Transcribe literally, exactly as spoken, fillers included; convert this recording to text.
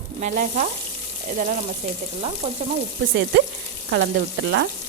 மிளகாய் இதெல்லாம் நம்ம சேர்த்துக்கலாம். கொஞ்சமாக உப்பு சேர்த்து கலந்து விட்டுடலாம்.